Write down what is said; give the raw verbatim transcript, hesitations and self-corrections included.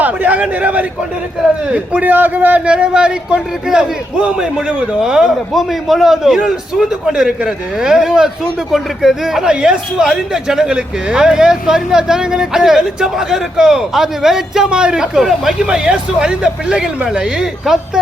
இப்படியாக நிறைவேறிக் கொண்டிருக்கிறது. இப்படியாகவே நிறைவேறிக் கொண்டிருக்கிறது. பூமி முழுவதும் இந்த பூமி முழுவதும் இருள் சூழ்ந்து கொண்டிருக்கிறது. இருள் சூழ்ந்து கொண்டிருக்கிறது. ஆனா இயேசு அறிந்த ஜனங்களுக்கு ஆனா இயேசு அறிந்த ஜனங்களுக்கு அது வெளிச்சமாக இருக்கும். அது வெளிச்சமா இருக்கும். கர்த்தருடைய மகிமை இயேசு அறிந்த பிள்ளைகள் மேலே கர்த்தர்.